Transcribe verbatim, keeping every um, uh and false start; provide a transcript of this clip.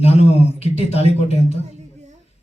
ನಾನು ಕಿಟ್ಟಿ ತಾಳಿಕೋಟೆ ಅಂತ.